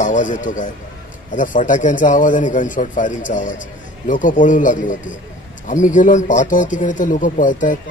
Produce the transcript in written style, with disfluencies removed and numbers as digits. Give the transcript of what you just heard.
आवाज येतो काय? आता फटाक्यांचा आवाज आणि गनशॉट फायरिंगचा आवाज, लोक पळू लागले होते. आम्ही गेलो आणि पाहतोय तिकडे तर लोक पळतायत.